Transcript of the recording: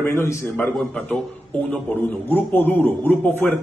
Menos y sin embargo empató 1-1. Grupo duro, grupo fuerte.